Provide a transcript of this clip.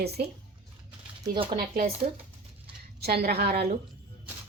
ఇది ఒక నెక్లెస్, చంద్రహారాలు.